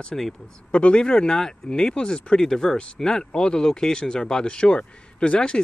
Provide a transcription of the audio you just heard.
Naples. But believe it or not, Naples is pretty diverse. Not all the locations are by the shore. There's actually